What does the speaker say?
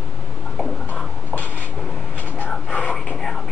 Freaking out.